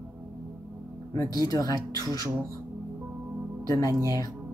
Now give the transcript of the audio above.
Me guidera toujours de manière